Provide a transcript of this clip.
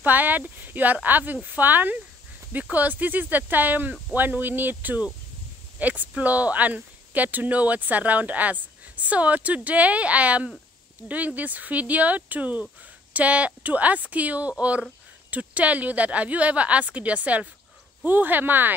Inspired, you are having fun, because this is the time when we need to explore and get to know what's around us. So today I am doing this video to ask you or to tell you that have you ever asked yourself, who am I?